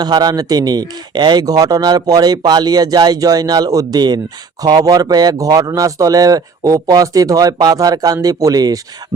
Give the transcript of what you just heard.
হারান তিনি। এই ঘটনার পরেই পালিয়ে যায় জয়নাল উদ্দিন। খবর পেয়ে ঘটনাস্থলে উপস্থিত হয় পাথারকান্দি পুলিশ।